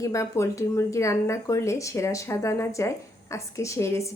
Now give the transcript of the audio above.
বা পোলট্রির মুরগি রান্না করলে সেরা স্বাদ আনা যায়, আজকে সেই রেসিপি।